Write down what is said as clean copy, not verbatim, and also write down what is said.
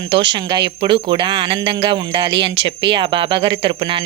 సంతోషంగా ఎప్పుడూ కూడా ఆనందంగా ఉండాలి అని చెప్పి ఆ బాబాగారి తరపున.